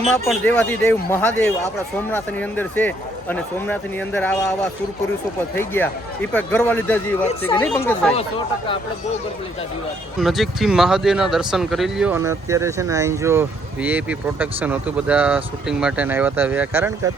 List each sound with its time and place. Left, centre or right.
0.3 s speech: centre
5.5 s speech: centre
10.2 s speech: centre